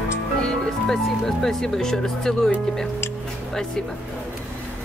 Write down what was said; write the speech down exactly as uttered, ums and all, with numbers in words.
И спасибо, спасибо еще раз. Целую тебя. Спасибо.